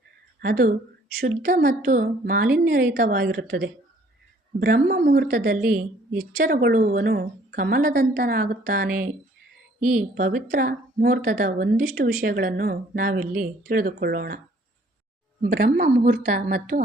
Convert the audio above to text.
ಅದು ಶುದ್ಧ ಮತ್ತು ಮಾಲಿನ್ಯರಹಿತವಾಗಿರುತ್ತದೆ. ಬ್ರಹ್ಮ ಮುಹೂರ್ತದಲ್ಲಿ ಎಚ್ಚರಗೊಳ್ಳುವವನು ಕಮಲದಂತನಾಗುತ್ತಾನೆ. ಈ ಪವಿತ್ರ ಮುಹೂರ್ತದ ಒಂದಿಷ್ಟು ವಿಷಯಗಳನ್ನು ನಾವಿಲ್ಲಿ ತಿಳಿದುಕೊಳ್ಳೋಣ. ಬ್ರಹ್ಮ ಮುಹೂರ್ತ ಮತ್ತು.